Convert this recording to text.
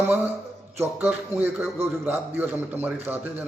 ચોક્કસ હું એ કહું છું કે રાત દિવસ અમે તમારી સાથે જ.